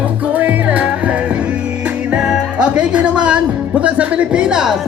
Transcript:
Okay, kayo naman, punta sa Pilipinas.